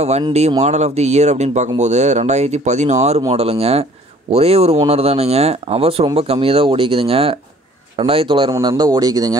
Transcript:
வண்டி model of the year அப்படின்னு பார்க்கும்போது 2016 மாடலுங்க. ஒரே ஒரு ஓனர் தானுங்க. ஹவர்ஸ் ரொம்ப கம்மியாக தான் ஓடிக்குதுங்க. 2900 மணி நேரம் தான் ஓடிக்குதுங்க.